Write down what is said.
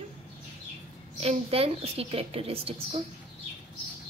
And then उसकी characteristics को।